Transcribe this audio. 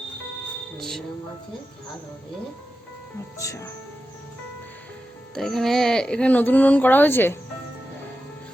চিংড়ি মাছের ঝাল হবে। আচ্ছা, তো এখানে এখানে নতুন উনুন করা হয়েছে।